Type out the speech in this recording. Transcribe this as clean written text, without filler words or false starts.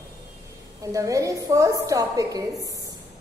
And the very first topic is